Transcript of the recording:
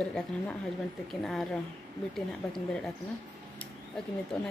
ᱵᱮᱨᱮᱫ ᱟᱠᱟᱱᱟ ᱱᱟᱦᱟᱜ, ᱦᱟᱡᱵᱮᱱᱰ ᱛᱟᱹᱠᱤᱱ ᱟᱨ ᱵᱤᱴᱤ ᱱᱟᱦᱟᱜ ᱵᱟᱹᱠᱤᱱ ᱵᱮᱨᱮᱫ ᱟᱠᱟᱱᱟ᱾ ᱟᱹᱠᱤᱱ ᱱᱤᱛᱚᱜ ᱱᱟᱦᱟᱜ᱾